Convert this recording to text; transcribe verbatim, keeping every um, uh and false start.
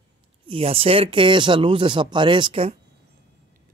y hacer que esa luz desaparezca.